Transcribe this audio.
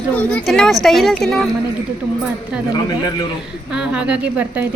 ತಿನ್ನವ ಸ್ಟೈಲಲ್ಲಿ ತಿನ್ನವ. ಮನೆಗಿದು ತುಂಬ ಹತ್ರದಲ್ಲಿದೆ, ಹಾಗಾಗಿ ಬರ್ತಾ ಇದ್ದೀವಿ.